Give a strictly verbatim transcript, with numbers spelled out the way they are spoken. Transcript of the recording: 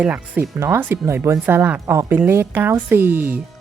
หลักสิบเนาะสิบหน่วยบนสลากออกเป็นเลขเก้าสี่